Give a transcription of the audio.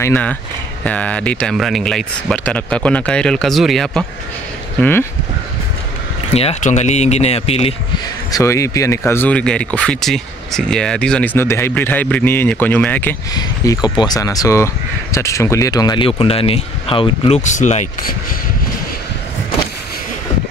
Haina daytime running lights, but kakona ka aerial kazuri hapa. Yeah, tuangalie ingine ya pili. So hii pia ni kazuri, gari iko fiti. Yeah, this one is not the hybrid. Hybrid ni yenye kwa nyuma yake. Hii iko poa sana. So acha tuchungulie tuangalie huku ndani how it looks like.